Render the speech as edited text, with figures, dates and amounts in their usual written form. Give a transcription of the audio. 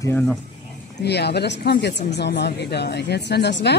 Hier noch. Ja, aber das kommt jetzt im Sommer wieder. Jetzt, wenn das